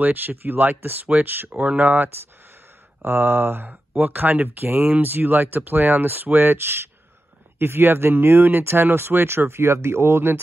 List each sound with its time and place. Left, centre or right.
0.0 s speech: right